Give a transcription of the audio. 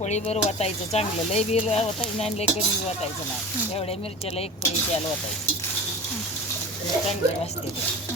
पळीभर वतायचं चांगलं, लय बी वतायचं नाही, लय कमी वतायचं नाही. एवढ्या मिरच्याला एक पळी तेल वतायचं, मग चांगलं भाजते ते.